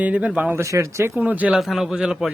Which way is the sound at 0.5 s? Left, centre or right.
Right.